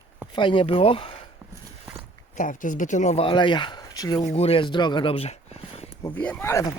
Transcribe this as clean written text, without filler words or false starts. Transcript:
Fajnie było. Tak, to jest betonowa aleja, czyli u góry jest droga, dobrze. Mówiłem, ale wam